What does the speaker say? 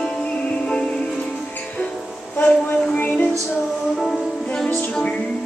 But when green is all there is to be.